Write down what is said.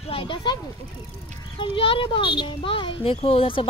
हम जा रहे बाहर में, बाय। देखो उधर से।